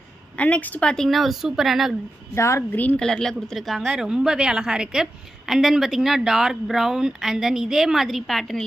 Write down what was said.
And next பார்த்தீங்கன்னா ஒரு சூப்பரான டார்க் க்ரீன் கலரில் கொடுத்துருக்காங்க. ரொம்பவே அழகாக இருக்குது. அண்ட் then பார்த்தீங்கன்னா dark brown and then இதே மாதிரி பேட்டர்ன்.